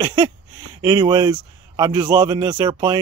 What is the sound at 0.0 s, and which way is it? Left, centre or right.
Speech, centre.